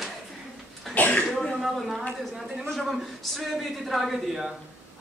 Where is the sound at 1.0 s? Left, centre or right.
Left.